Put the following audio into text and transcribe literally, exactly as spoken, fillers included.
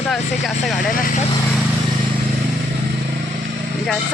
असे जास्त गाड्या नसतात. जास्त.